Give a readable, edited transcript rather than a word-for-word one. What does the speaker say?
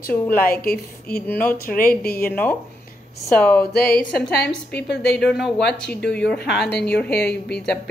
To like if you're not ready. So they sometimes people, they don't know what you do your hand and your hair, you be the.